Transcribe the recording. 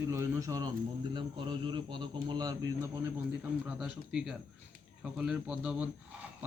লইন শরণ। বন্দিলাম কর জোরে পদকমলার, বৃন্দাবনে বন্দিলাম রাধা শক্তিকার। সকলের পদ্মাবত।